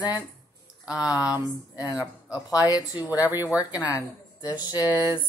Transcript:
And apply it to whatever you're working on. Dishes.